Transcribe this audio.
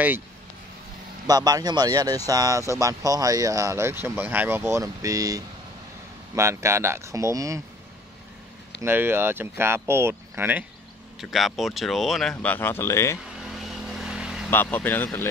បាទខ្ញុំរយៈដោយសារសូវបានផុសហើយឥឡូវខ្ញុំបង្ហាញបងប្អូនអំពីបាទការដាក់ឃ្មុំនៅចំការពោតនេះចំការពោតជ្រោណាបាទក្នុងទន្លេបាទផុតពីនឹងទន្លេ។